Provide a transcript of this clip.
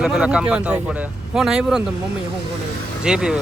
પેલા કામ પતાવવું પડે. ફોન આવ્યો ને તમે મમ્મી હું ફોન જે બી.